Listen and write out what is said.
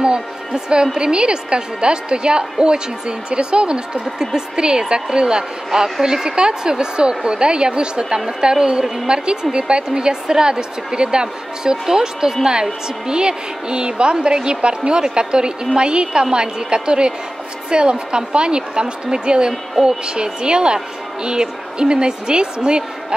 На своем примере скажу, да, что я очень заинтересована, чтобы ты быстрее закрыла квалификацию высокую, да, я вышла там на второй уровень маркетинга, и поэтому я с радостью передам все то, что знаю тебе и вам, дорогие партнеры, которые и в моей команде, и которые в целом в компании, потому что мы делаем общее дело, и именно здесь мы